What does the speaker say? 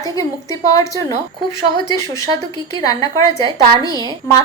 থেকে মুক্তি পাওয়ার জন্য খুব সহজে সুস্বাদু কি কি রান্না করা যায় তা নিয়ে।